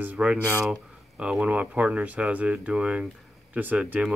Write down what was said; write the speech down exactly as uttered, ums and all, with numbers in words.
Right now, uh, one of my partners has it doing just a demo.